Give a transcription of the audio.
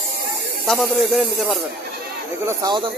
দামাদামি করে নিতে পারবেন। এগুলো চাওয়া দাম।